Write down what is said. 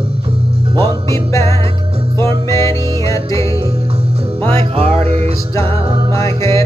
Won't be back for many a day. My heart is down, my head.